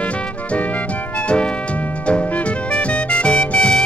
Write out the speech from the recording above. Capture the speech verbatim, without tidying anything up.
(no speech)